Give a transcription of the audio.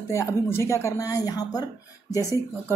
हैं। अभी मुझे क्या करना है, यहाँ पर जैसे।